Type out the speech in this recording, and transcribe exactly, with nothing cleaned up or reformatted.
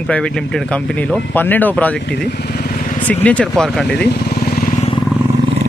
Private limited కంపెనీలో పన్నెండవ project ఇది. సిగ్నేచర్ పార్క్ అండి ఇది.